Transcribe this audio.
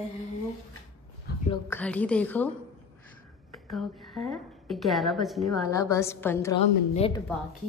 आप लोग घड़ी देखो कितना हो गया है, 11 बजने वाला, बस 15 मिनट बाकी।